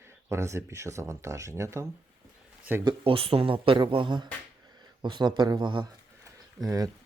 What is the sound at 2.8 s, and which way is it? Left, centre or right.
Speech, right.